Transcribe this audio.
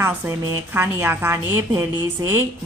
ဆွဲမယ်။ခါနေရာကနေဘယ်လေးစိတ်။